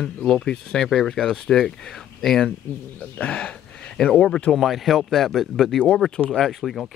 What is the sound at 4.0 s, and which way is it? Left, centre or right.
Speech, centre.